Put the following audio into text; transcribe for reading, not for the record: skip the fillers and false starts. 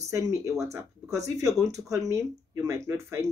Send me a WhatsApp, because if you're going to call me, you might not find.